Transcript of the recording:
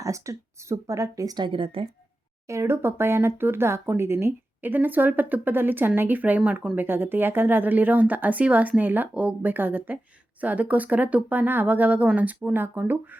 ಅಷ್ಟು ಸೂಪರಾಗಿ ಟೇಸ್ಟಾಗಿರುತ್ತೆ. ಎರಡು ಪಪ್ಪಾಯನ ತುರಿದು ಹಾಕ್ಕೊಂಡಿದ್ದೀನಿ. ಇದನ್ನು ಸ್ವಲ್ಪ ತುಪ್ಪದಲ್ಲಿ ಚೆನ್ನಾಗಿ ಫ್ರೈ ಮಾಡ್ಕೊಳ್ಬೇಕಾಗತ್ತೆ, ಯಾಕಂದರೆ ಅದರಲ್ಲಿರೋವಂಥ ಹಸಿ ವಾಸನೆ ಎಲ್ಲ ಹೋಗಬೇಕಾಗತ್ತೆ. ಸೊ ಅದಕ್ಕೋಸ್ಕರ ತುಪ್ಪನ ಅವಾಗವಾಗ ಒಂದೊಂದು ಸ್ಪೂನ್ ಹಾಕ್ಕೊಂಡು.